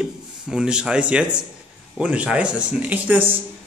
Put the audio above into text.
Ohne Scheiß jetzt. Ohne Scheiß, das ist ein echtes.